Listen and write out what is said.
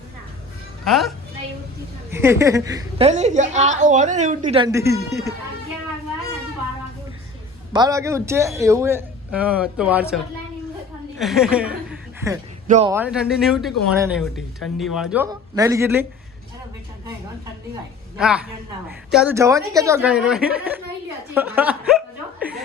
હા, નહીં, આ ઓને નહીં ઉઠતી ઠંડી. 11 વાગવા આવે ને, હજુ 12 વાગે ઉઠશે. 12 વાગે ઉઠશે એવું એ? હા, તો વાર છે. જો હવાની ઠંડી નહીં ઉઠતી, કોણે નહીં ઉઠતી ઠંડી વાળ જો નહીં લીધી એટલી. હા, ત્યાં તો જવાની કે જો ગઈ. નહીં લ્યો.